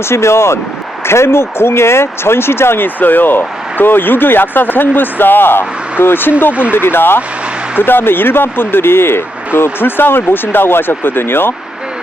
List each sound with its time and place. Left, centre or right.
0.1 s speech: left
6.5 s speech: right
6.7 s speech: left